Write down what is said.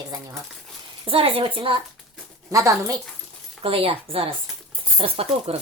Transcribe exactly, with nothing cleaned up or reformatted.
За нього. Зараз його ціна на дану мить, коли я зараз розпаковку роблю.